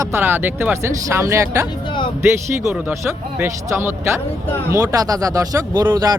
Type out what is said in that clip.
আপনারা দেখতে পাচ্ছেন সামনে একটা দেশি গরু দর্শক, বেশ চমৎকার মোটা তাজা দর্শক। গরুটার।